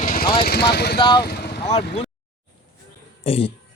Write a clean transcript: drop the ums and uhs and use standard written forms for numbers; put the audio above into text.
আমায় ক্ষমা করে দাও, আমার ভুল। এই।